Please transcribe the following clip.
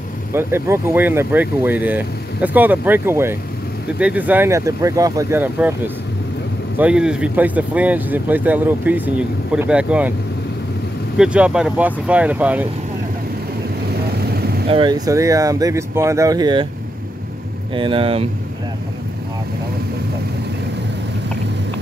But it broke away in the breakaway there. That's called a breakaway. They designed that to break off like that on purpose. So all you do is replace the flange and replace that little piece and you put it back on. Good job by the Boston Fire Department. All right, so they respond out here, and.